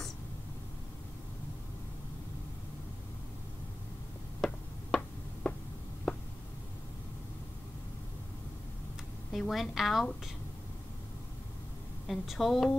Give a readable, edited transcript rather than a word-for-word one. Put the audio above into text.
They went out and told.